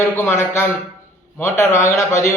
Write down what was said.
அனைவருக்கும் வணக்கம். மோட்டார் வாகன பதிவு.